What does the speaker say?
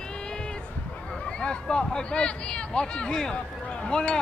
Pass ball. Hey, baby, watching him. One out.